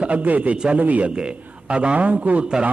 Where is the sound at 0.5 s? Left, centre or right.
Right.